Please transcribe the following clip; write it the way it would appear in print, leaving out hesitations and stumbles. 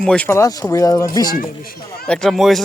মহিষ পালার সুবিধা বেশি। একটা মহিষ।